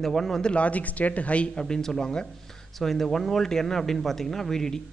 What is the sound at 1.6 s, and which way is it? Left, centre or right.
Speech, centre.